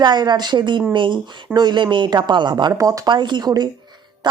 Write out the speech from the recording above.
রায়ের আর সেদিন নেই, নইলে মেয়েটা পালাবার পথ পায় কি করে?